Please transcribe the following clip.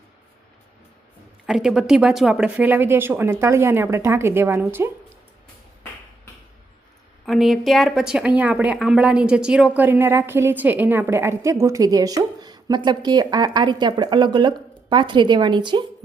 આ રીતે બધી બાજુ આપણે ફેલાવી દઈશું અને તળિયાને આપણે ઢાંકી દેવાનું છે. અને ત્યાર પછી અહીંયા આપણે આંબળાની જે ચીરો કરીને રાખેલી છે એને આપણે આ રીતે ગોઠવી દઈશું. મતલબ કે આ રીતે આપણે અલગ અલગ પાથરી દેવાની છે.